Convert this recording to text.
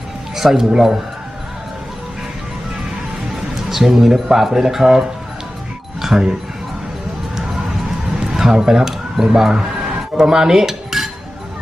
ไส้หมูเรา ใช้มือนะปาดไปเลยนะครับ ไข่ ทาลงไปนะครับบางๆก็ประมาณนี้